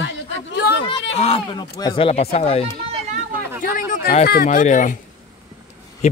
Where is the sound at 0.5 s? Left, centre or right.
Left.